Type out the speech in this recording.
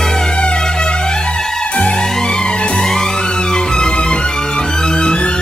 (no speech)